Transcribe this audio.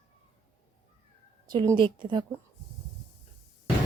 চলুন দেখতে থাকুন।